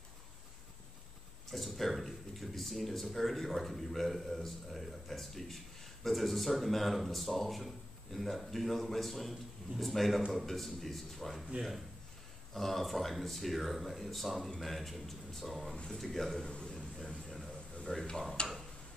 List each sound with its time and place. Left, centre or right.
1.5 s speech: centre
12.5 s speech: centre
15.7 s speech: left
16.0 s speech: centre
16.4 s a sound: left
17.9 s speech: left
18.4 s tick-tock: left